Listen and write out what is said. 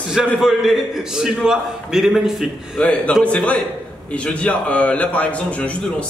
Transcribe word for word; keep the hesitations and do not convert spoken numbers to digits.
Japonais, chinois, mais il est magnifique. Donc- Ouais, non, mais c'est vrai. Et je veux dire, euh, là par exemple, je viens juste de lancer.